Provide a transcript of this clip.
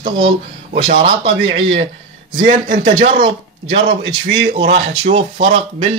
تشتغل واشارات طبيعية. زين انت جرب اجفيه وراح تشوف فرق.